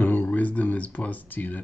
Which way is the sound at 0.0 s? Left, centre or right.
Left.